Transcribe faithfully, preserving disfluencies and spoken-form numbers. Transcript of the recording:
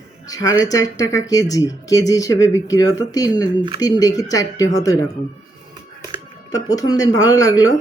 সাড়ে চার টাকা কেজি, কেজি হিসেবে বিক্রি হতো। তিন তিন দেখি চারটে হতো এরকম। তা প্রথম দিন ভালো লাগলো।